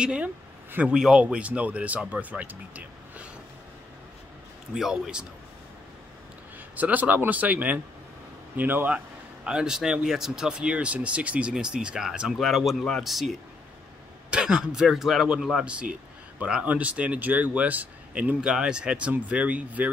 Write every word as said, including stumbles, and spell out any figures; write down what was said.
Them, we always know that it's our birthright to beat them. We always know. So that's what I want to say, man. You know, I, I understand we had some tough years in the sixties against these guys. I'm glad I wasn't alive to see it. I'm very glad I wasn't alive to see it. But I understand that Jerry West and them guys had some very, very